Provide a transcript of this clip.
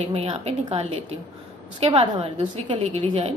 मैं यहाँ पे निकाल लेती हूँ। उसके बाद हमारी दूसरी कली की डिजाइन।